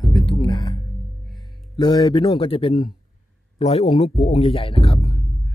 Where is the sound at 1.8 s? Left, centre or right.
Centre.